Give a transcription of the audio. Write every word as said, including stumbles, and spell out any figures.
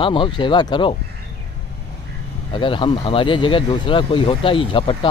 काम हो, सेवा करो। अगर हम हमारे जगह दूसरा कोई होता, ये झपट्टा।